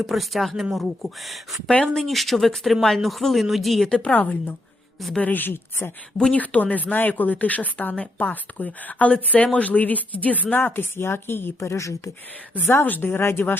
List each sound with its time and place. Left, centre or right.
0.1 s speech: centre
4.0 s speech: left
6.3 s speech: left
10.6 s speech: left
12.6 s speech: left